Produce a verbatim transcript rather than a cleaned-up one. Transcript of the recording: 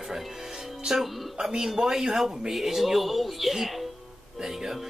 Friend. So, I mean, why are you helping me? Isn't your... Oh, yeah. He... There you go.